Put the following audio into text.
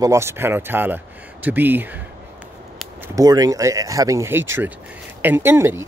Allah subhanahu wa ta'ala to be having hatred and enmity.